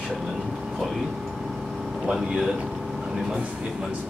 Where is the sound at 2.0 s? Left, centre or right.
Centre.